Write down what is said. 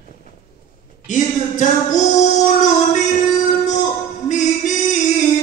إذ تقول للمؤمنين.